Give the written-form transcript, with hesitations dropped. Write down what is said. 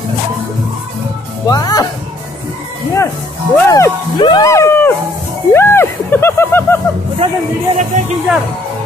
वाह। Yes. उठा के वीडियो लेते हैं खींचर।